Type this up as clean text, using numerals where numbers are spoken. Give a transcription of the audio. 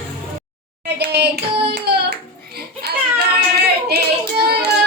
Birthday to you. Happy birthday to you.